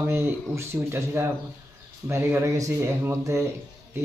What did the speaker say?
আমি উঠছি, উঠটা সেটা বাইরে ঘরে গেছি, এর মধ্যে।